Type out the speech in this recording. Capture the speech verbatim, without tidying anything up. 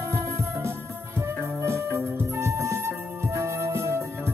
(no speech)